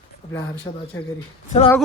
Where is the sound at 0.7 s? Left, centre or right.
Centre.